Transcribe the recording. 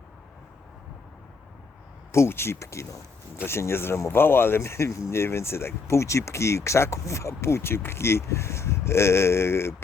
Pół cipki, no. To się nie zrymowało, ale mniej więcej tak. Pół cipki krzaków, a pół cipki.